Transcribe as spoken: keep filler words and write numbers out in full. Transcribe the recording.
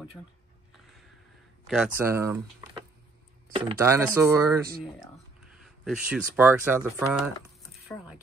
Got some, some dinosaurs. Yeah. They shoot sparks out the front. A frog.